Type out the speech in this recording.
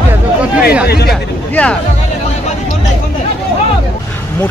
দিয়া।